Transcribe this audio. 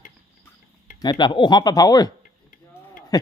ไหนปลาเผาโอ้หอมปลาเผาเว้ย